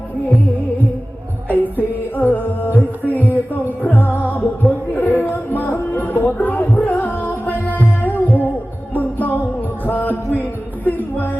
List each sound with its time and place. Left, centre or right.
1.5 s music: left